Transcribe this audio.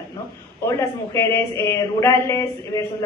¿No? O las mujeres rurales versus